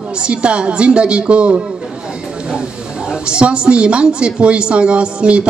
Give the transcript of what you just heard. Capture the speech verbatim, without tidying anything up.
सीता जिन्दगीको स्वास्नी मान्छे पोइसँग स्मिता।